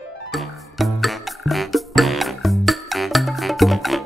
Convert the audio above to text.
(no speech)